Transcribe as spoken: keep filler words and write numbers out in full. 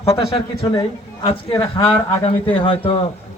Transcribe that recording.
হতাশার কিছু নেই, আজকের হার আগামীতে হয়তো।